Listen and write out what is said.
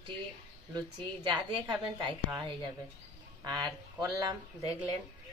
রুটি, লুচি যা দিয়ে খাবেন তাই খাওয়া হয়ে যাবে। আর করলাম, দেখলেন।